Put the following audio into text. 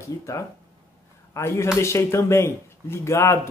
Aqui, tá? Aí eu já deixei também ligado.